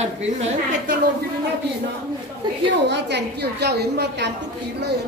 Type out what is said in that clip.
เป็นไหม เป็นตลกอยู่นะพี่เนาะ คิ้วอาจารย์คิ้วเจ้าเห็นมาตามตุ๊กทีเลย